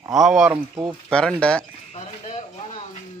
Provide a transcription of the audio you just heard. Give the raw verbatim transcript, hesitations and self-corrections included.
ஆவாரம் பூ, பிரண்டை. பரண்டை, ஓணான்.